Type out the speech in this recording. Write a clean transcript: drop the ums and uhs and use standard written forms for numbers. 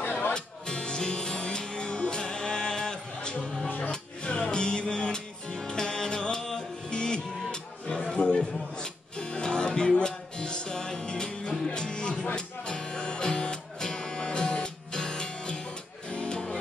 'Cause if you have a choice, even if you cannot hear my voice, I'll be right beside you, dear.